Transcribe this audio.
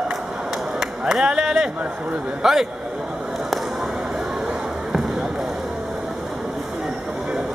Allez, allez, allez. Allez.